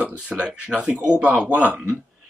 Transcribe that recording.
Of the selection, I think all bar one,